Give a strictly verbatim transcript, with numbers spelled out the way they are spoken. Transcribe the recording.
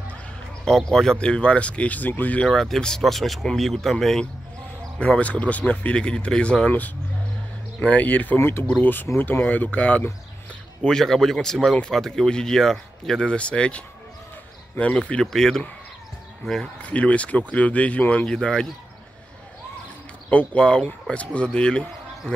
Ao qual já teve várias queixas, inclusive já teve situações comigo também. Uma vez que eu trouxe minha filha aqui de três anos, né? E ele foi muito grosso, muito mal educado. Hoje acabou de acontecer mais um fato aqui, hoje dia, dia dezessete, né? Meu filho Pedro, né? Filho esse que eu crio desde um ano de idade, o qual a esposa dele, né?